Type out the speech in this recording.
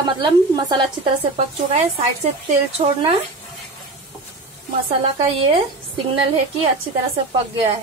मतलब मसाला अच्छी तरह से पक चुका है। साइड से तेल छोड़ना मसाला का ये सिग्नल है कि अच्छी तरह से पक गया है।